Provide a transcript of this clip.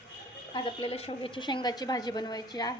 आज आपल्याला शेवग्याची शेंगाची भाजी बनवायची आहे.